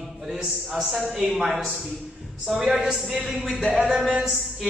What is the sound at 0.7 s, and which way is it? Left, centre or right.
A man's voice, centre.